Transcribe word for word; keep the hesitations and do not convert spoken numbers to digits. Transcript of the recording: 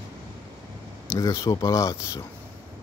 E del suo palazzo.